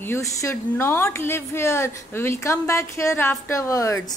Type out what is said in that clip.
You should not live here. We will come back here afterwards.